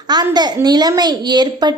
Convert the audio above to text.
அந்த நிலைமை ஏற்பட்டு.